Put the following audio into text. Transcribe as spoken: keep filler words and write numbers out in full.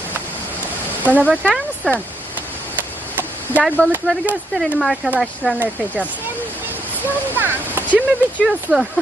Bana bakar mısın? Gel balıkları gösterelim arkadaşlarına Efe'cim. Şimdi Çim mi biçiyorsun?